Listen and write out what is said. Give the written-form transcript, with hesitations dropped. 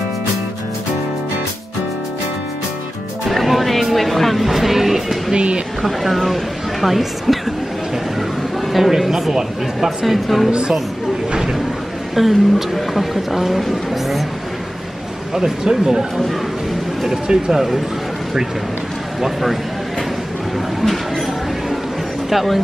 Good morning, we've come to the crocodile place. Oh, there's another one. He's busting in the sun. And crocodiles. Oh, there's two more. Yeah, there's two turtles. Three turtles. 1, 3. That one's